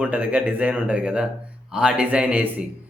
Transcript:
ఉంటుంది కదా, డిజైన్ ఉంటుంది కదా, ఆ డిజైన్ వేసి.